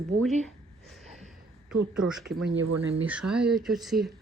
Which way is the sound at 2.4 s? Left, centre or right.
Right.